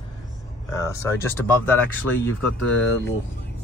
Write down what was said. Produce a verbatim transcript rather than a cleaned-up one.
Uh, so just above that, actually, you've got the little